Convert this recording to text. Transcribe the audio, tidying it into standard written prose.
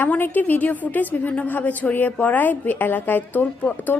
এমন একটি video footage বিভিন্নভাবে ছড়িয়ে পড়ায় এলাকায় তোল।